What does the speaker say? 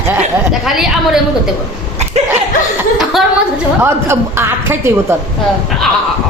তা খালি আমার এমন করতে পারো আমার মতো। হাত খাইতে হইব তোর। হ্যাঁ।